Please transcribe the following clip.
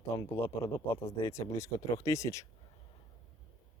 Там була передоплата, здається, близько 3000.